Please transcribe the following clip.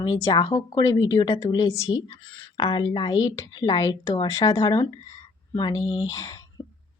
আমি যা হোক করে ভিডিওটা তুলেছি। আর লাইট তো অসাধারণ, মানে।